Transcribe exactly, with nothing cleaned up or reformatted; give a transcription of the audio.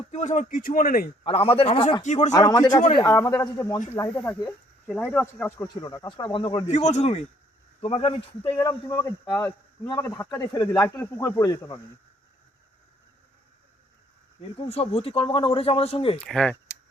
সত্যি বলছি, আমার কিছু মনে নেই। আর আমাদের আমার সঙ্গে কি করেছে আমার কিছু আর আমাদের কাছে যে- মনে নেই। আর আমাদের কাছে যে মন্ত্রের লাইটটা থাকে, সেই লাইটও আজকে কাজ করছিল না, কাজ করা বন্ধ করে দিয়েছে। কি বলছো তুমি? তোমাকে আমি ছুটে গেলাম, তুমি আমাকে আহ, তুমি আমাকে ধাক্কা দিয়ে ফেলে দিলে, একটু পুকুরে পড়ে যেতাম আমি। এরকম সব ভৌতিক কর্মকাণ্ড ঘটেছে আমাদের সঙ্গে। হ্যাঁ।